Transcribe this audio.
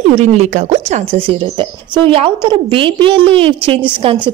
Urine leak ಆಗೋ chances ಇರುತ್ತೆ. So ಯಾವ ತರ ಬೇಬಿಯಲ್ಲಿ ಚೇಂಜಸ್ ಕಾಣಿಸುತ್ತೆ?